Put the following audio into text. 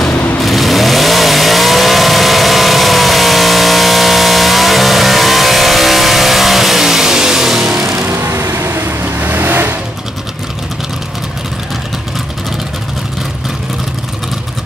(no speech)